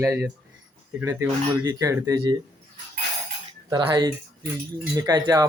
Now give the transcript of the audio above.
तिकडे ती मुलगी खेळते जी. तर हाय मी काय त्या.